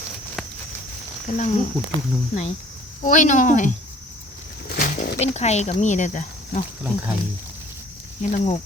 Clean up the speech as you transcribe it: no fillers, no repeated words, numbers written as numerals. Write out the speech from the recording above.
กำลัง โอ้ ขุดจุ่มหนึ่ง ไหน โอ้ย น้อย เป็นไข่ก็มีเลยจ้ะเนาะ กำลังไข่ เห็ดละโงก